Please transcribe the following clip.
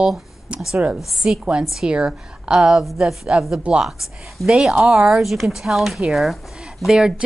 Sort of sequence here of the blocks. They are, as you can tell here, they are.